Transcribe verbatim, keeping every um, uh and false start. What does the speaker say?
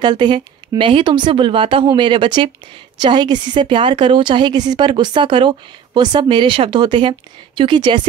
निकलते हैं। मैं ही तुमसे बुलवाता हूँ मेरे बच्चे, चाहे किसी से प्यार करो, चाहे किसी पर गुस्सा करो, वो सब मेरे शब्द होते हैं, क्योंकि जैसे।